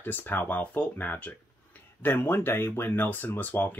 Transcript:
Powwow folk magic. Then one day when Nelson was walking